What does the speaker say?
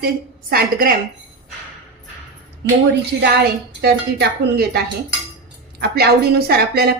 ते 60 ग्रॅम मोहरीची डाळ आहे तर ती टाकून घेत आहे. आपल्या आवडीनुसार आपल्याला.